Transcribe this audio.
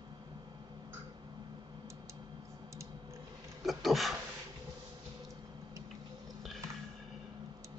Готов.